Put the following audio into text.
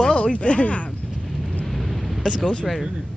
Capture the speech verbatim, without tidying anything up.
Whoa, he said. That's Ghost Rider.